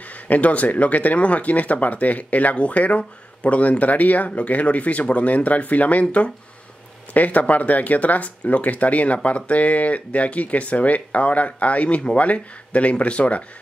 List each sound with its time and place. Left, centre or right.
0.0 s speech: left